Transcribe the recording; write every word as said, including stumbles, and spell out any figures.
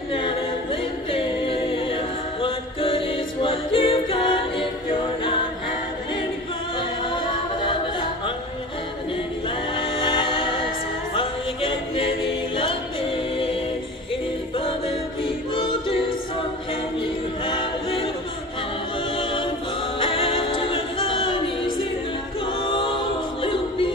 Out of living. What good is what you got if you're not having any fun? Are you having any laughs? Are you getting any loving? If other people do, so can you have a little fun? After the honey's in the comb, little